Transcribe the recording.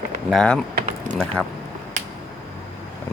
น้ำนะครับ